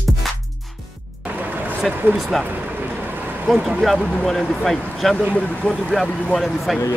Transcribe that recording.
Cette police là, contribuable bi moo leen di fay, gendarmerie bi, contribuable bi moo leen di fay.